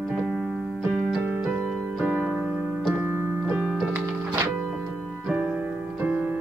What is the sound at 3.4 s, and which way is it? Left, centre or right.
Music, centre.